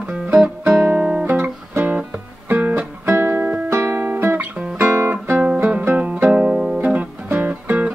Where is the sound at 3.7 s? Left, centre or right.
Right.